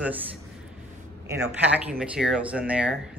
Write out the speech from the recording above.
This, you know, packing materials in there.